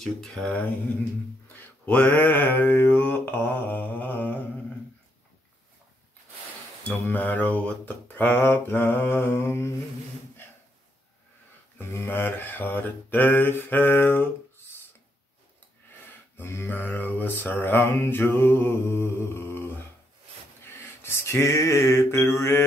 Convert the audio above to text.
You can where you are. No matter what the problem, no matter how the day feels, no matter what's around you, just keep it real.